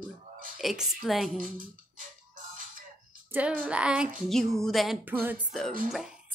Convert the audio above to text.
Explain. Like you that puts the rest.